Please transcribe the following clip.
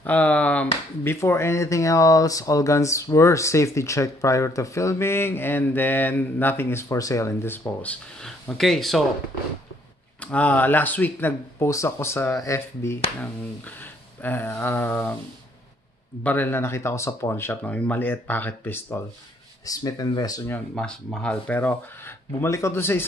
Before anything else, all guns were safety checked prior to filming, and then nothing is for sale in this post. Okay, so last week nag-post ako sa FB ng baril na nakita ko sa pawn shop, no? Yung maliit pocket pistol. Smith & Wesson yun, mas mahal. Pero bumalik ko doon sa